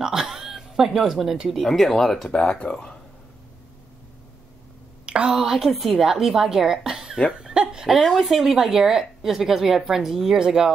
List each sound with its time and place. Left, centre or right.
0.0 s speech: centre
2.3 s speech: centre
5.0 s a sound: centre
5.4 s speech: centre